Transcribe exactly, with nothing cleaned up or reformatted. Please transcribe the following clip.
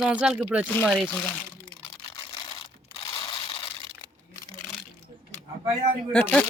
సంవత్సరాలకి ఇప్పుడు వచ్చింది మా రేషన్ కార్డు.